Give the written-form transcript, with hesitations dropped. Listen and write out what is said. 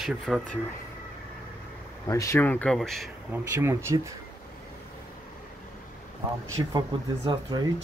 Și frații mei, am și mâncat, bă, și am și muncit. Am și făcut dezastru aici.